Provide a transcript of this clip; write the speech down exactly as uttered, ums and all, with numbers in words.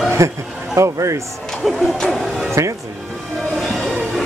Oh, very fancy.